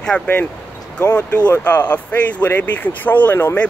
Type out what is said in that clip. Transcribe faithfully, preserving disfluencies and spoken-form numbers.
have been going through a, a, a phase where they be controlling, or maybe